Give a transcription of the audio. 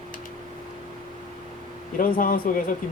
이런 상황 속에서.